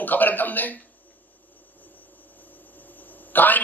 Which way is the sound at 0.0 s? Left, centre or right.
Left.